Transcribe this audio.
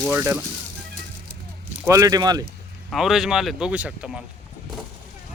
गोल्ट्याला quality माल आहे, average माल आहे, बघू शकता माल.